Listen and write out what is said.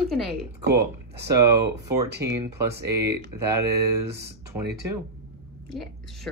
Freaking 8. Cool. So 14 plus 8, that is 22. Yeah, sure.